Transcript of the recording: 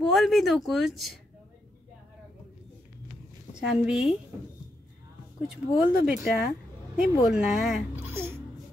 बोल भी दो कुछ। शानवी कुछ बोल दो बेटा, नहीं बोलना है।